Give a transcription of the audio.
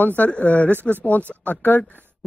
Risk response occurred.